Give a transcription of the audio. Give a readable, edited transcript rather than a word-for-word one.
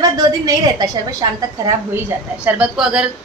2 दिन नहीं रहता, शरबत शाम तक खराब हो ही जाता है. शरबत को अगर.